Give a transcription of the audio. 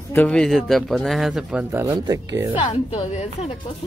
Tú si te pones ese pantalón te queda. Santo Dios, esa cosa.